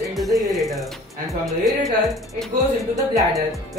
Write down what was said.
Into the ureter, and from the ureter it goes into the bladder.